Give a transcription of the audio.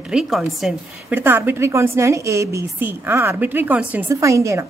Constant. ഇവിടുത്തെ arbitrary constant ആണ് ABC. ആ arbitrary constants find ചെയ്യണം.